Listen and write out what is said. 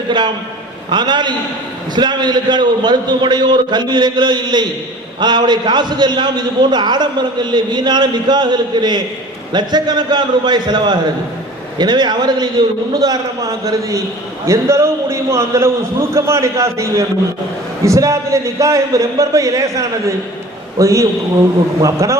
இருக்கிறான். ஆனால் இஸ்லாமியர்களுக்கான ஒரு மருத்துவமனையோ ஒரு கல்வி நிலையங்களோ இல்லை. ஆனால் அவருடைய காசுகள் எல்லாம் இது போன்ற ஆடம்பரங்களிலே வீணான நிக்காகளுக்கிலே லட்சக்கணக்கான ரூபாய் செலவாகிறது. எனவே அவர்கள் இது ஒரு முன்னுதாரணமாக கருதி எந்த அளவு முடியுமோ அந்த அளவு சுருக்கமாக நிக்கா செய்ய வேண்டும். இஸ்லாத்திலே நிக்கா என்பது ரொம்ப ரொம்ப இலேசானது. கணவன்.